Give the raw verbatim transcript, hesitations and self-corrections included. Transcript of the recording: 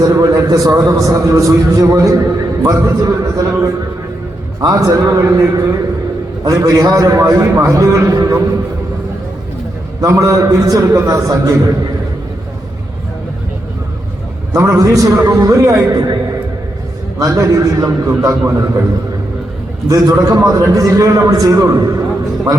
ചെലവുകൾ, നേരത്തെ സ്വാഗത പ്രസംഗത്തിൽ സൂചിപ്പിച്ച പോലെ വർദ്ധിച്ചു വരുന്ന ചെലവുകൾ, ആ ചെലവുകളിലേക്ക് അതിന് പരിഹാരമായി മഹല്ലുകളിൽ നിന്നും നമ്മൾ പിരിച്ചെടുക്കുന്ന സംഖ്യകൾ നമ്മുടെ പ്രതീക്ഷകൾക്ക് ഉപരിയായിട്ട് നല്ല രീതിയിൽ നമുക്ക് ഉണ്ടാക്കുവാനായിട്ട് കഴിയും. ഇത് തുടക്കം മാത്രം. രണ്ട് ജില്ലകളിൽ നമ്മൾ ചെയ്തോളൂ.